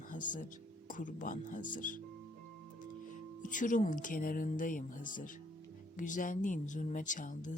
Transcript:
Hazır, kurban hazır. Uçurumun kenarındayım Hızır. Güzelliğin zulme çaldığı.